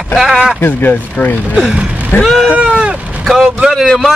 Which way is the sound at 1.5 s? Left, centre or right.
Right.